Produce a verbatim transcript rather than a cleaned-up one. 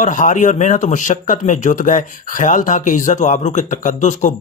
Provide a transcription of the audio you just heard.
और हारी और मेहनत मुशक्कत में जुत गए। ख्याल था कि इज्जत व आबरू के तकद्दुस को।